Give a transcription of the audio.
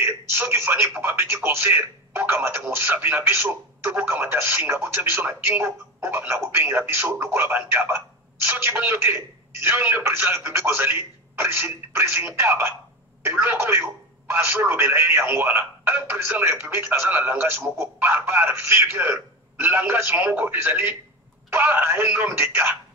Soki Fally Ipupa abeti concert, bokamata mosapi na biso to bokamata singa, botia biso na kingo, bobanda kobengela biso lokola bantaba. Soki bongo te, yo nde président ya République ozali président. Eloko oyo bazolobela ye yango wana. Un président de la République aza na langage moko barbare, vulgaire, langage moko ezali pas à un homme d'État.